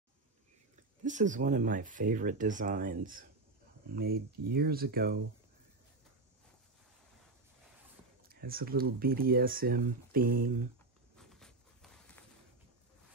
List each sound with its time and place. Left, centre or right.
1.0 s speech: right
8.3 s speech: right
11.1 s a sound: centre